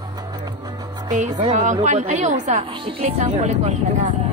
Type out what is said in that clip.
Space, ang kwan, ayaw sa i-click ang polygon kana.